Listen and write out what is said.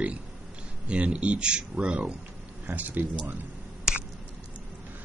In each row has to be 1.